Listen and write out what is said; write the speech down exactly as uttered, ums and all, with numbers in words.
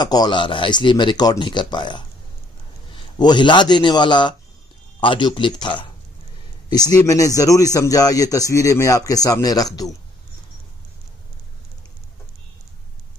Call आ रहा है, इसलिए मैं रिकॉर्ड नहीं कर पाया। वो हिला देने वाला ऑडियो क्लिप था, इसलिए मैंने जरूरी समझा ये तस्वीरें मैं आपके सामने रख दूं।